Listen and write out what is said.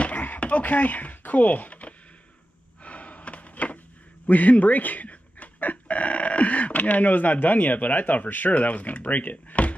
Okay, cool. We didn't break it. I mean, I know it's not done yet, but I thought for sure that was going to break it.